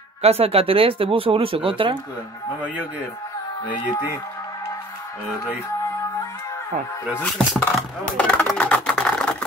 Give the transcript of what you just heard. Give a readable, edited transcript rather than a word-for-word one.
Casa K3 de Bus Evolution contra. Vamos Joker. De GT. Rey. Ah. Pero vamos Joker.